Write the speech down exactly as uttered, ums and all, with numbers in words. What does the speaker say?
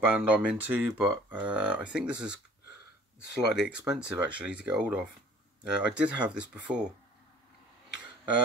Band I'm into, but uh, I think this is slightly expensive actually to get hold of. Uh, I did have this before. Uh,